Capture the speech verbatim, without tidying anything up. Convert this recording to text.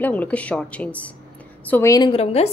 உங்களுக்கு short chains. So வேணுங்கிறவங்க.